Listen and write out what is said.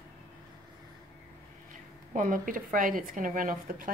Well, I'm a bit afraid it's going to run off the plate.